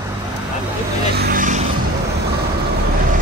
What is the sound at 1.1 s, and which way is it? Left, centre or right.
Vehicle, right.